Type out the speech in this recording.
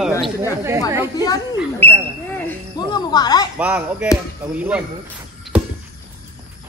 Quả đầu tiên. Mỗi người một quả đấy. Vâng, ok, đồng ý luôn.